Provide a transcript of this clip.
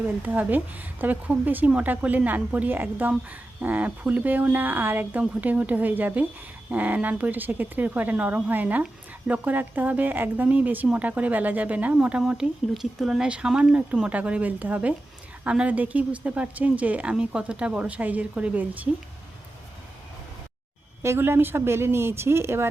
বেলতে হবে। তবে খুব বেশি মোটা করলে নানপুরি একদম ফুলবেও না আর একদম ঘুঁটে ঘুঁটে হয়ে যাবে। নানপুরিটা সেক্ষেত্রে খুব একটা নরম হয় না। লক্ষ্য রাখতে হবে একদমই বেশি মোটা করে বেলা যাবে না, মোটামুটি লুচির তুলনায় সামান্য একটু মোটা করে বেলতে হবে। আপনারা দেখেই বুঝতে পারছেন যে আমি কতটা বড় সাইজের করে বেলছি। এগুলো আমি সব বেলে নিয়েছি। এবার